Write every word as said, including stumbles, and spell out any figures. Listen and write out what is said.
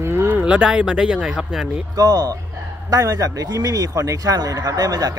มแล้วได้มาได้ยังไงครับงานนี้ ก็ได้มาจากโดยที่ไม่มี connection เลยนะครับ ได้มาจาก